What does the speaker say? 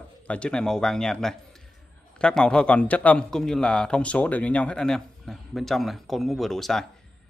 Và chiếc này màu vàng nhạt này. Khác màu thôi, còn chất âm cũng như là thông số đều như nhau hết anh em. Này, bên trong này côn cũng vừa đủ xài.